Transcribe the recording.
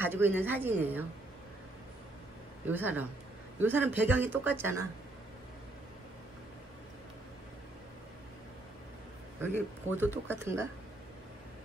가지고 있는 사진이에요. 요 사람 배경이 똑같잖아. 여기 보도 똑같은가?